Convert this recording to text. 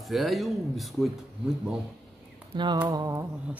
Café e o biscoito, muito bom. Nossa.